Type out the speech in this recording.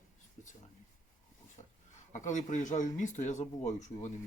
Спеціальні. Кусать. А коли приїжджаю в місто, я забуваю, що вони мені.